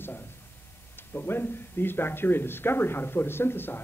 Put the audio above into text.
But when these bacteria discovered how to photosynthesize,